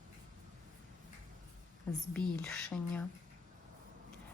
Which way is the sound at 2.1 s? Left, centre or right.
Centre.